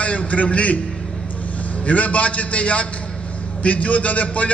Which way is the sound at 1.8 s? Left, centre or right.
Left.